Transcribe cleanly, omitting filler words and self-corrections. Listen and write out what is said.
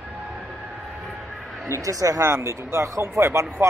Những chiếc xe Hàn thì chúng ta không phải băn khoăn.